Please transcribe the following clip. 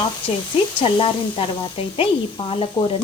Of చేసి చల్లారిన తర్వాత అయితే ఈ పాలకూరని.